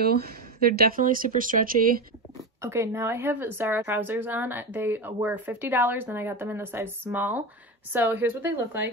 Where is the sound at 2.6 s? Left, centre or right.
Centre.